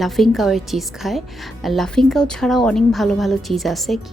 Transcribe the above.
লাফিং কাউয়ের চিজ খায়। লাফিং কাউ ছাড়াও অনেক ভালো ভালো চিজ আছে।